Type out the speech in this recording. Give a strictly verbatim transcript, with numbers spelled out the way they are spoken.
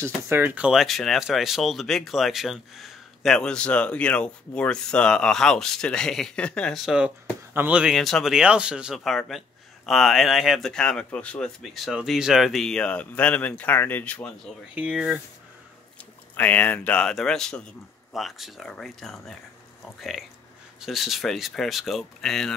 Is the third collection. After I sold the big collection that was, uh, you know, worth uh, a house today. So I'm living in somebody else's apartment, uh, and I have the comic books with me. So these are the uh, Venom and Carnage ones over here, and uh, the rest of the boxes are right down there. Okay, so this is Freddy's Periscope, and